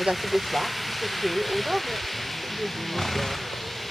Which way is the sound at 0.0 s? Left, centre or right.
Centre.